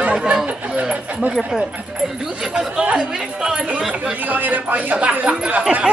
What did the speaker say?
Move your foot. You started. We didn't start here. You gonna end up on YouTube.